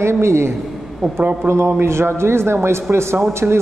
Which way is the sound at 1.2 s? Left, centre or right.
Right.